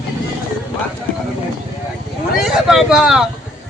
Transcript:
ওরে বাবা।